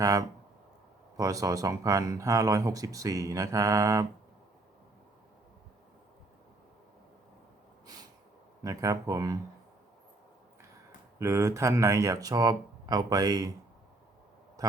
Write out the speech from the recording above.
ครับพศ 2564 นะครับ นะครับผม หรือท่านไหนอยากชอบเอาไป